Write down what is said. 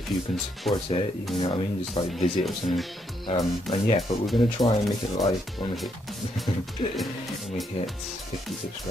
If you can support it, you know what I mean, just like visit or something. And yeah, but we're gonna try and make it live when we hit 50 subscribers.